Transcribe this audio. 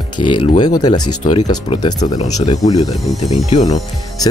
Que luego de las históricas protestas del 11 de julio del 2021, se